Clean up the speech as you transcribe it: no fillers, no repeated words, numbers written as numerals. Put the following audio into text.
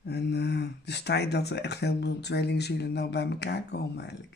En het is tijd dat er echt heel veel tweelingzielen nou bij elkaar komen eigenlijk.